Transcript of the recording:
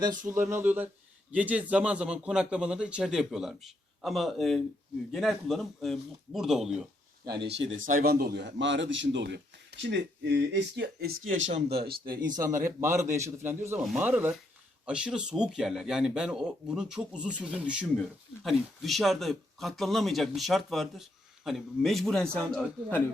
Sularını alıyorlar. Gece zaman zaman konaklamalarını da içeride yapıyorlarmış. Ama genel kullanım burada oluyor. Yani şeyde, sayvanda oluyor. Mağara dışında oluyor. Şimdi eski eski yaşamda işte insanlar hep mağarada yaşadı falan diyoruz ama mağaralar aşırı soğuk yerler. Yani ben bunun çok uzun sürdüğünü düşünmüyorum. Hani dışarıda katlanılamayacak bir şart vardır. Hani mecburen sen hani.